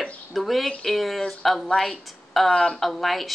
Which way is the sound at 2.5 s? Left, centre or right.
Centre.